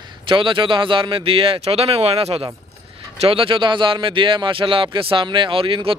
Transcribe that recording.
14-14 हज़ार में दिया है। 14 में हुआ है ना सौदा, 14-14 हज़ार में दिया है माशाल्लाह आपके सामने। और इनको।